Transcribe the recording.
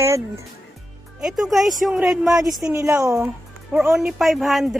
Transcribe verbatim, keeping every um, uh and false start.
Ito guys, yung Red Majesty nila oh. For only five hundred.